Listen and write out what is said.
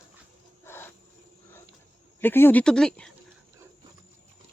Dali kayo dito, dali.